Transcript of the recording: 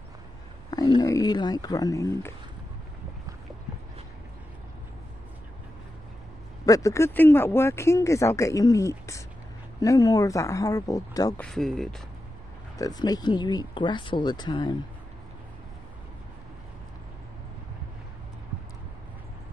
I know you like running. But the good thing about working is I'll get you meat. No more of that horrible dog food that's making you eat grass all the time.